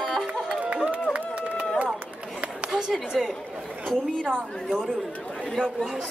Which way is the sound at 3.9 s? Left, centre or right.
Centre.